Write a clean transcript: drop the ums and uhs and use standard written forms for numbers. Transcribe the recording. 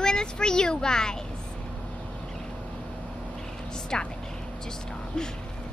Doing this for you guys. Stop it. Just stop.